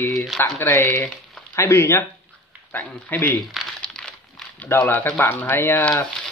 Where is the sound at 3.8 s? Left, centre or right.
Centre.